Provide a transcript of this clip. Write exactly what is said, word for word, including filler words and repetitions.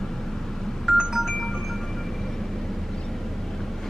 (no speech)